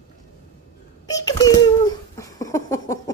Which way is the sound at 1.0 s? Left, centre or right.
Centre.